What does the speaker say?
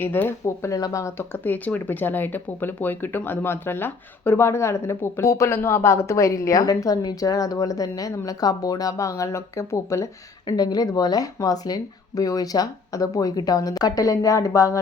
ഇത് പൂപ്പലുള്ള ഭാഗത്തൊക്കെ തേച്ച് പിടിപ്പിച്ചാലായിട്ട് പൂപ്പൽ പോയി കിട്ടും. അതുമാത്രമല്ല ഒരുപാട് കാലത്തിന് പൂപ്പലൊന്നും ആ ഭാഗത്ത് വരില്ല. വുഡൻ ഫർണിച്ചർ, അതുപോലെ തന്നെ നമ്മളെ കബോർഡ്, ആ ഭാഗങ്ങളിലൊക്കെ പൂപ്പൽ ഉണ്ടെങ്കിൽ ഇതുപോലെ വാസ്ലിൻ ഉപയോഗിച്ചാൽ അത് പോയി കിട്ടാവുന്നത്. കട്ടിലിന്റെ അടിഭാഗങ്ങൾ.